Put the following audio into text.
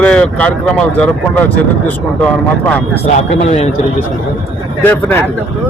కార్యక్రమాలు జరగకుండా చర్యలు తీసుకుంటామని మాత్రం హామీ. సార్, ఆక్రమణ ఏమైనా చర్యలు తీసుకుంటారు? డెఫినెట్గా.